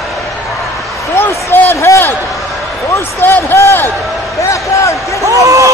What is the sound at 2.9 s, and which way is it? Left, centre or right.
Speech, left.